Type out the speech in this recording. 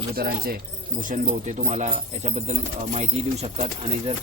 कबुतरांचे भूषण भाऊ ते तुम्हाला याच्याबद्दल माहिती देऊ शकतात आणि जर.